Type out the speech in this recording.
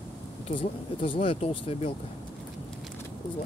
Это злая толстая белка.